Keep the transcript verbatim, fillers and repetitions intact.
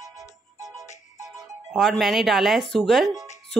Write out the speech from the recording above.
और मैंने डाला है शुगर।